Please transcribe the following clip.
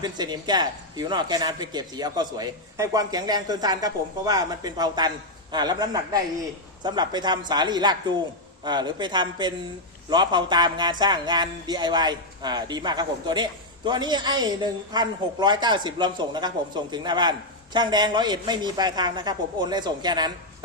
เป็นสนิมแค่ผิวนอกแค่นั้นไปเก็บสีเอาก็สวย ให้ความแข็งแรงทนทานครับผมเพราะว่ามันเป็นเพลาตันรับน้ำหนักได้ดีสำหรับไปทำสาลี่ลากจูงหรือไปทำเป็นล้อเพลาตามงานสร้างงาน DIY ดีมากครับผมตัวนี้ไอ้1,690รวมส่งนะครับผมส่งถึงหน้าบ้าน ช่างแดง101ไม่มีปลายทางนะครับผมโอนและส่งแค่นั้น